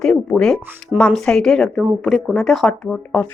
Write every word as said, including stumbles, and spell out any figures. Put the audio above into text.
উপরে বাম সাইডের একদম উপরে কোনাতে হটপট।